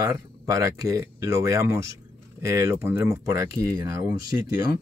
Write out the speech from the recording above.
Para que lo veamos, lo pondremos por aquí en algún sitio.